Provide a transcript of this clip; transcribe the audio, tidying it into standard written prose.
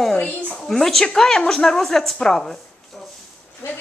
Ми чекаємо ж на розгляд справи. Ми